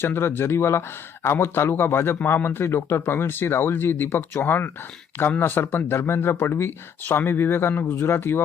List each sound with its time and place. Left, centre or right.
0.0 s speech: left